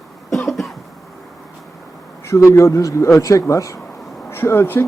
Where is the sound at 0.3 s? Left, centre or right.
Centre.